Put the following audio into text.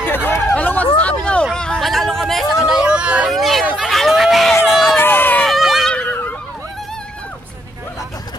Ano masasabi nyo? Panalo kami sa Kadayaan! Panalo kami!